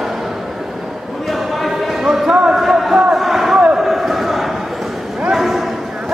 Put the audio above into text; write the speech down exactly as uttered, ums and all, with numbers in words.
No time, no time. Good.